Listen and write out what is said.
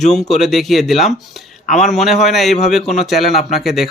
Zoom করে দেখিয়ে দিলাম। আমার মনে হয় না এইভাবে কোনো চ্যানেল আপনাকে।